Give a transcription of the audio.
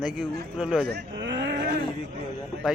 নাকি উপরে লয়ে যান? বিক্রি হয়ে যায়।